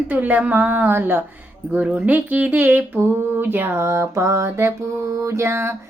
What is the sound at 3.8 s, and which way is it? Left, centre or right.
Mantra, right.